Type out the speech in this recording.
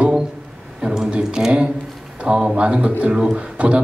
여러분들께 더 많은 것들로 보답.